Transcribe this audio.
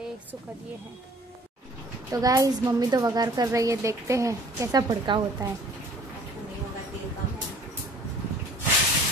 सुखा दिए हैं। तो गाइस, मम्मी तो वघार कर रही है, देखते हैं कैसा भड़का होता है। नहीं होगा, तेल कम है।